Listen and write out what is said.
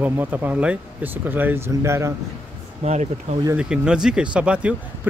म तपाईँहरूलाई येशू ख्रीष्टलाई झुन्ड्याएर मारेको ठाउँ यहाँदेखि नजिकै सभा थियो।